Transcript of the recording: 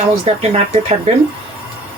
চামচ দিয়ে আপনি নাড়তে থাকবেন।